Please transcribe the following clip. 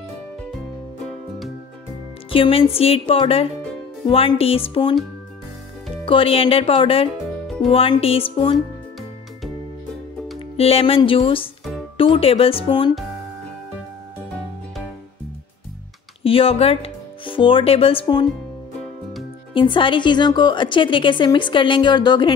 Cumin seed powder 1 teaspoon, coriander powder 1 teaspoon, lemon juice 2 tablespoon, yogurt 4 tablespoon। इन सारी चीज़ों को अच्छे तरीके से मिक्स कर लेंगे और 2 घंटे।